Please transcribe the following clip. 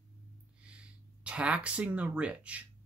Taxing the rich.